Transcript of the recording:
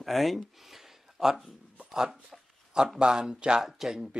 ឯងអត់បានចាកចេញពី